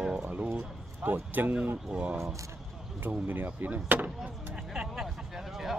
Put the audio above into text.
Ở lúc tổ chân của trong Minneapolis này.